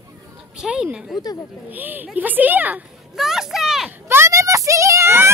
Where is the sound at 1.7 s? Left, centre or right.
Right.